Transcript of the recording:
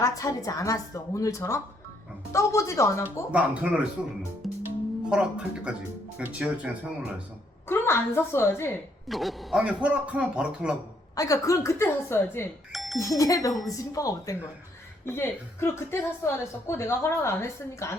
알아차리지 않았어. 오늘처럼 응. 떠보지도 않았고. 나 안 탈라 그랬어 그러면. 허락할 때까지 그냥 지하철장에 세워놓으라 했어. 그러면 안 샀어야지. 아니 허락하면 바로 탈라고. 아, 그러니까 그럼 그때 샀어야지. 이게 너무 심보가 못된 거야. 이게 그리고 그때 샀어야 됐었고 내가 허락을 안 했으니까 안.